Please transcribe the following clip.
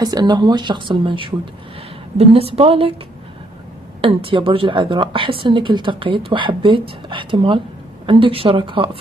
أحس أنه هو الشخص المنشود بالنسبة لك أنت يا برج العذراء. أحس أنك التقيت وحبيت، احتمال عندك شركاء.